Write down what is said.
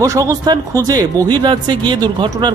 কর্মসংস্থান খুঁজে বহির্রাজ্যে গিয়ে দুর্ঘটনার।